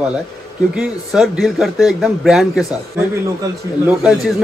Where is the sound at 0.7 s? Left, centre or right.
Centre.